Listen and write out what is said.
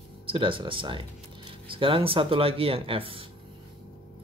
Sudah selesai. Sekarang satu lagi yang F.